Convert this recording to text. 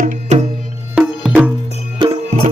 (no speech)